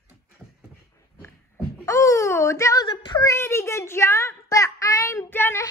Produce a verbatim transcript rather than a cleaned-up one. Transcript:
Oh, that was a pretty good jump, but I'm done.